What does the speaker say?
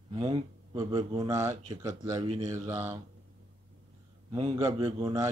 مونږ به بې ګناه چې قتلوي نظام، مونږ بې ګناه.